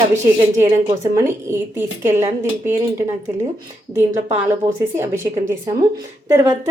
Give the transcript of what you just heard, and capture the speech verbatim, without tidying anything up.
అభిషేకం చేయడం కోసమని తీసుకెళ్ళాను. దీని పేరేంటో నాకు తెలియదు. దీంట్లో పాలు పోసేసి అభిషేకం చేసాము. తర్వాత.